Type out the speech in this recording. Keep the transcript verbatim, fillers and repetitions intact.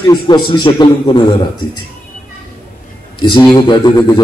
उसको असली शक्ल उनको नजर आती थी। इसीलिए वो कहते थे कि।